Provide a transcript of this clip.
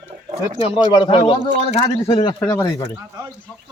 আমরা ওই বাড়ি। অনেক ঘা দিলি চলে যাচ্ছে আবার এই পারে।